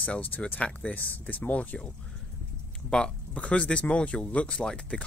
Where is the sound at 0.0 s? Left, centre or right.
Left.